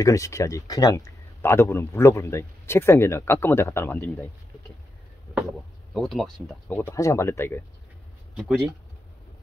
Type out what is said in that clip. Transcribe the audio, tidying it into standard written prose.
발근을 시켜야지. 그냥 놔둬버리면 물러버립니다. 책상 위에는 깜깜한 데 갖다 놓으면 안 됩니다. 이렇게. 그리고 요것도 막습니다. 요것도 1시간 말렸다 이거예요. 이꼬지?